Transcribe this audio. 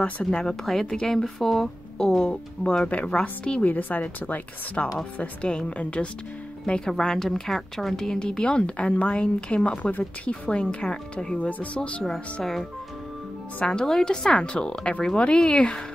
Us had never played the game before or were a bit rusty, we decided to like start off this game and just make a random character on D&D Beyond, and mine came up with a tiefling character who was a sorcerer, so Sandalo de Santal, everybody!